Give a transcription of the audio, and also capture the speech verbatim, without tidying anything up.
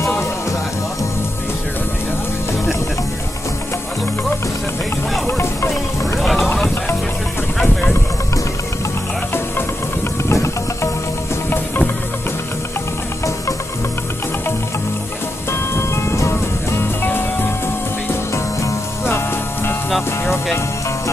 That's enough. You're okay.